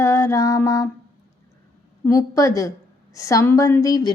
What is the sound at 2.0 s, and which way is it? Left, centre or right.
Female singing, centre.